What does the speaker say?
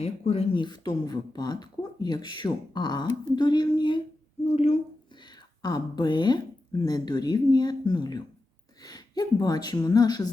Коренів в тому випадку, якщо а дорівнює 0, а b не дорівнює 0. Як бачимо, наше